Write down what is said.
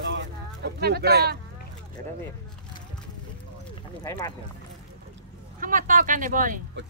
เอาผูกก็ได้ เดี๋ยวนะพี่ อันนี้ไผมัดเนี่ย เฮามัดต่อกันได้บ่นี่